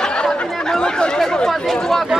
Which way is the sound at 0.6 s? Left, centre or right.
Centre.